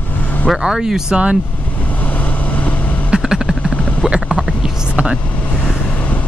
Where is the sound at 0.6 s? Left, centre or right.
Right.